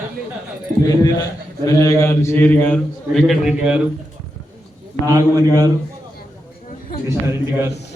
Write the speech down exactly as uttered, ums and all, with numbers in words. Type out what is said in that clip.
బెల్లయ్య గారు, షేరి గారు, వెంకటరెడ్డి గారు, నాగమణి గారు, కృష్ణారెడ్డి గారు.